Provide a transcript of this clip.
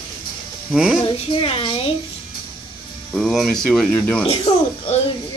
Hmm? Close your eyes. Let me see what you're doing. Close.